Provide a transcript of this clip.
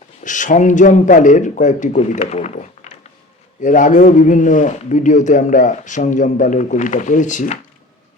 সংযম পালের কয়েকটি কবিতা পড়ব। এর আগেও বিভিন্ন ভিডিওতে আমরা সংযম পালের কবিতা পড়েছি।